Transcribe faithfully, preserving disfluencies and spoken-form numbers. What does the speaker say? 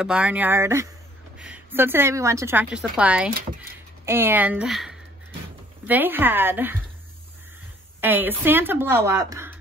Barnyard. So today we went to Tractor Supply and they had a Santa blow up.